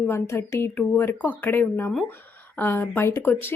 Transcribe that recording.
1:30, 2 వరకు అక్కడే ఉన్నాము. బయటకు వచ్చి.